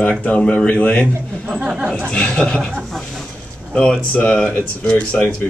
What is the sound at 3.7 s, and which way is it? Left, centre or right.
Speech, left.